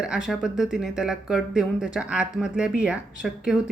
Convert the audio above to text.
अशा पद्धतीने त्याला कट देऊन त्याच्या आतमधल्या बिया शक्य होतील.